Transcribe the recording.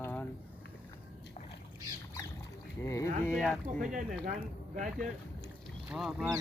সে যে আছে সবার।